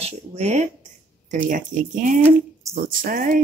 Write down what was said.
It with teriyaki again, both sides.